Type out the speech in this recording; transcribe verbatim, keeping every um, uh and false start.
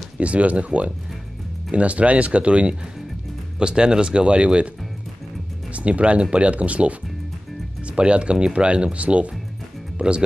Из «Звездных войн». Иностранец, который постоянно разговаривает с неправильным порядком слов, с порядком неправильным слов.